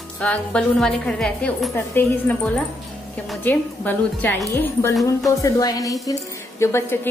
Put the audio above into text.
Balloon वाले खड़े रहते हैं, उतरते ही इसने बोला कि मुझे बलून चाहिए। बलून तो उसे दुआया नहीं, फिर जो बच्चों के।